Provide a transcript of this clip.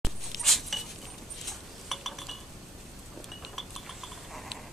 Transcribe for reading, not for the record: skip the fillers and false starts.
(no speech)